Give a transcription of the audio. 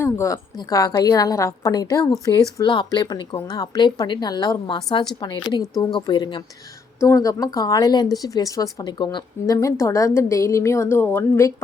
உங்கள் கையை நல்லா ரப் பண்ணிவிட்டு உங்கள் ஃபேஸ் ஃபுல்லாக அப்ளை பண்ணிக்கோங்க. அப்ளை பண்ணிவிட்டு நல்லா ஒரு மசாஜ் பண்ணிவிட்டு நீங்கள் தூங்க போயிருங்க. தூங்கினதுக்கப்புறமா காலையில் எழுந்திரிச்சி ஃபேஸ் வாஷ் பண்ணிக்கோங்க. இந்தமாரி தொடர்ந்து டெய்லியுமே வந்து ஒரு 1 வீக்.